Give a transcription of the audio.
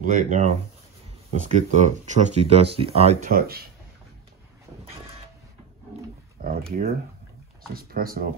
Lay it down. Let's get the trusty dusty iTouch out here. Let's just press it.